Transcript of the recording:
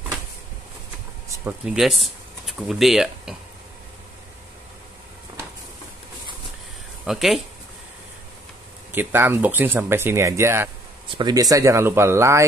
Seperti ini guys, cukup gede ya. Oke, kita unboxing sampai sini aja. Seperti biasa jangan lupa like,